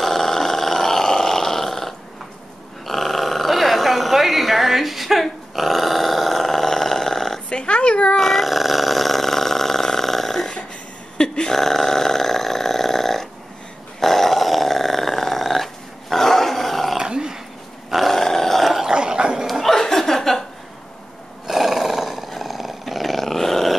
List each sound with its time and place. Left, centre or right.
0.0 s roar: centre
2.9 s a sound: centre
5.2 s dog: centre
7.4 s dog: left
8.2 s dog: centre
11.1 s a sound: left
11.5 s a sound: centre
13.9 s growling: centre
16.9 s dog: centre
18.1 s dog: centre
18.9 s dog: centre
19.4 s chuckle: centre
21.5 s roar: centre